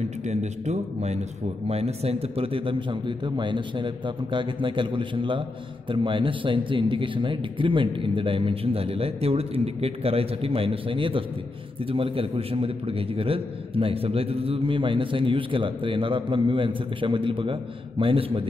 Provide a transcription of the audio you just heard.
Into 10 raise to minus 4. Minus साईनचं परत एकदा मी सांगतो, इथं मायनस साईन आता आपण काय घेत नाही कॅल्क्युलेशनला, तर मायनस साईनचं इंडिकेशन आहे decrement in the dimension झालेलं आहे, तेवढंच इंडिकेट करायसाठी मायनस साईन येत असते. ती तुम्हाला कॅल्क्युलेशनमध्ये पुढे घ्यायची गरज नाही. समजा इथं तुम्ही minus sine use केला तर येणारा आपला म्यू ॲन्सर कशामधील बघा, मायनसमध्ये.